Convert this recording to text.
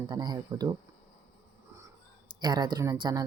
ಅಂತಲೇ ಹೇಳ್ಬೋದು. ಯಾರಾದರೂ ನನ್ನ ಚಾನಲ್.